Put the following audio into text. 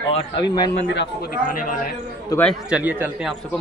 और अभी मेन मंदिर आप सबको दिखाने वाला है। तो गाइस चलिए चलते हैं, आप सबको।